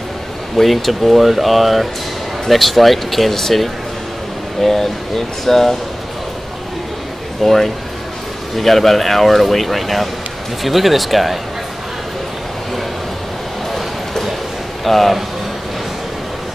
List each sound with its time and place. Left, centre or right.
0.6 s speech: centre
7.4 s speech: centre
13.7 s a sound: centre
14.9 s speech: centre